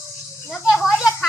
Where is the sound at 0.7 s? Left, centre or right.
Centre.